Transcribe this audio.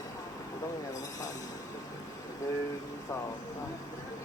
มันต้องยังไงมันต้องปั้นหนึ่งสองสาม